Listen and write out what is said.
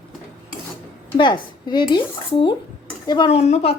ব্যাস, রেডি পুর। এবার অন্য পাত্রে।